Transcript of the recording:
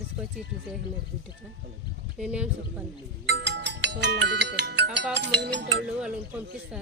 తీసుకొచ్చి ఇట్లా చేసినారు బిడ్డకు. నేనేం చెప్పాను? వాళ్ళు అడిగితే ఆ పాప మగిలింటి వాళ్ళు వాళ్ళని పంపిస్తారు.